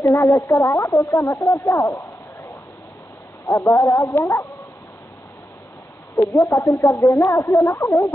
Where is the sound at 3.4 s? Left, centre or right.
Left.